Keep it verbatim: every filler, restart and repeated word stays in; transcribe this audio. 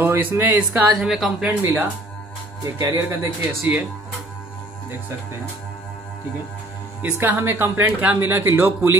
तो इसमें इसका आज हमें कंप्लेंट मिला, ये कैरियर का देखिए एसी है, देख सकते हैं, ठीक है। इसका हमें कंप्लेंट क्या मिला कि लो कूलिंग।